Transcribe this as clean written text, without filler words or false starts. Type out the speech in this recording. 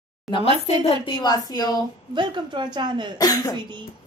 नमस्ते धरती वासियों। Welcome to our channel. I'm Sweetie.